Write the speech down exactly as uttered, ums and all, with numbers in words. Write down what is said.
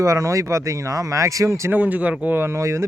வர நோய் பார்த்தீங்கன்னா மேக்ஸிமம் சின்ன குஞ்சுக்கு வர கோ- நோய் வந்து.